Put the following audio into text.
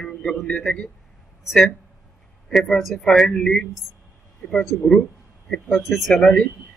বিজ্ঞাপন দিয়ে থাকি, সেম। এরপর হচ্ছে ফাইন্ড লিডস, এরপর হচ্ছে গ্রুপ, এরপর হচ্ছে স্যালারি।